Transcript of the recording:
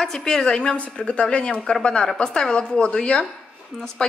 А теперь займемся приготовлением карбонары. Поставила воду я на